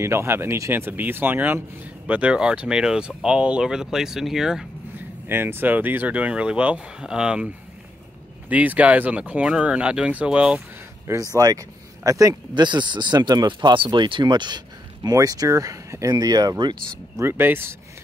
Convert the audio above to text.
You don't have any chance of bees flying around, but there are tomatoes all over the place in here. And so these are doing really well. These guys on the corner are not doing so well. There's like, I think this is a symptom of possibly too much moisture in the root base.